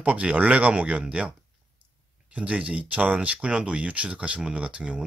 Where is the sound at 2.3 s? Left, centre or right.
Right.